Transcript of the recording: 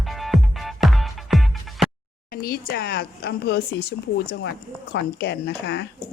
อันนี้จากอำเภอสีชมพูจังหวัดขอนแก่นนะคะ